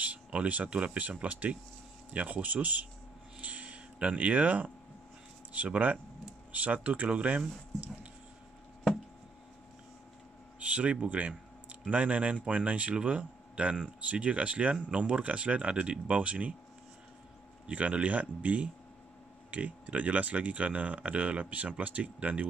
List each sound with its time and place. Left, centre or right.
0.0 s speech: right
3.3 s a sound: right
5.5 s speech: right
10.6 s a sound: right
11.9 s speech: right
17.6 s speech: right